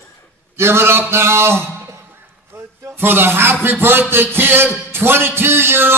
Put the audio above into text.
Give it up now for the happy birthday kid, 22-year-old.